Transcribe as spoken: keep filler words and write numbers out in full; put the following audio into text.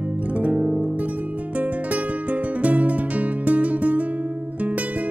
(no speech)